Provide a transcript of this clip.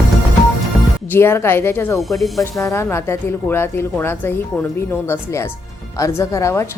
GR कायद्याच्या चौकटीत बसणारा नात्यातील कुळातील कोणाचंही कुणबी नोंद असल्यास अर्ज करावा.